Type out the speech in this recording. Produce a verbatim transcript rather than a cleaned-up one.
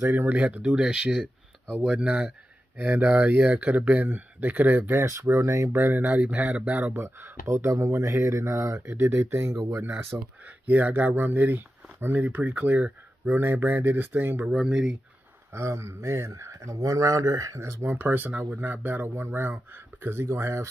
They didn't really have to do that shit or whatnot. And, uh, yeah, it could have been, they could have advanced Real Name Brandon and not even had a battle, but both of them went ahead and, uh, and did their thing or whatnot. So, yeah, I got Rum Nitty. Rum Nitty pretty clear. Real Name Brand did his thing, but Rum Nitty, um, man, in a one-rounder, that's one person I would not battle one round because he gonna have